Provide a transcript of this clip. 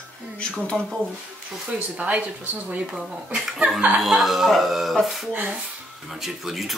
Je suis contente pour vous. Je trouve que c'est pareil, de toute façon, on se voyait pas avant. Oh, non, Pas trop, non. Je m'inquiète pas du tout.